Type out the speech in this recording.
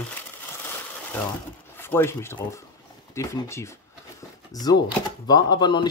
Ja, freue ich mich drauf. Definitiv. So, war aber noch nicht.